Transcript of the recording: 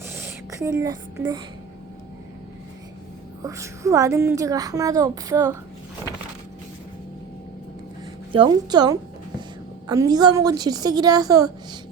큰일 났네. 어휴, 아는 문제가 하나도 없어. 0점? 암기 과목은 질색이라서.